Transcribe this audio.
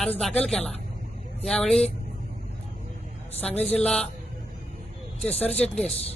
अर्ज दाखल केला. यावेळी सांगली जिल्हाचे सरचिटणीस.